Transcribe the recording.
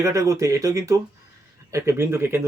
রেখাটা গতি, এটাও কিন্তু একটা বিন্দুকে কেন্দ্র।